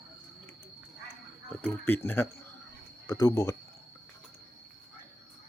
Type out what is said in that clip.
ประตูปิดนะครับ ประตูโบสถ์